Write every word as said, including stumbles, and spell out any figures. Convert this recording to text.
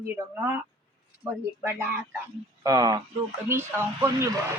อยู่ดอกเนาะบ่เฮ็ดบ่ด่ากัน อ่า ลูกก็มีสองคนอยู่บ่